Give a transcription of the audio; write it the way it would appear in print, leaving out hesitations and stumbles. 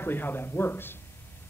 How that works.